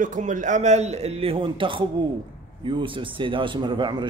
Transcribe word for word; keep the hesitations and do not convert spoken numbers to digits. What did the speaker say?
لكم الأمل اللي هو انتخبوا يوسف السيد هاشم الرفاعي.